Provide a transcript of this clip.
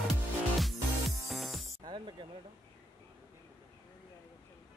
ক্যামেরাটা।